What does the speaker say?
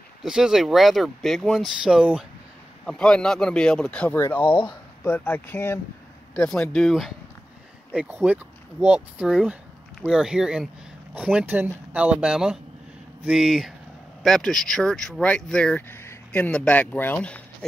This is a rather big one, so I'm probably not going to be able to cover it all, but I can definitely do a quick walkthrough. We are here in Quinton, Alabama. The Baptist church right there in the background.